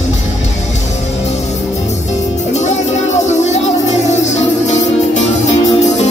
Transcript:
And right now, the reality is.